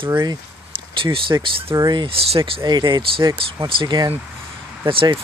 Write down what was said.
3-263-6886. Once again, that's 8.